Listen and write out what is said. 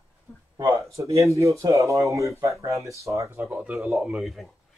Right, so at the end of your turn, I will move back round this side because I've got to do a lot of moving.